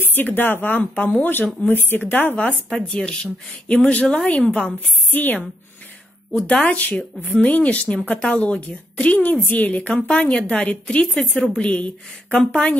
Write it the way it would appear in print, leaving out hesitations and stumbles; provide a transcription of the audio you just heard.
Всегда вам поможем, мы всегда вас поддержим. И мы желаем вам всем удачи в нынешнем каталоге. 3 недели компания дарит 30 рублей. Компания